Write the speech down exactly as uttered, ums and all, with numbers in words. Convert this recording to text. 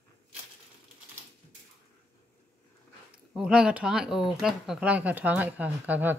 O lai ka tha ngai o lai ka lai ka tha ngai kha kha kha.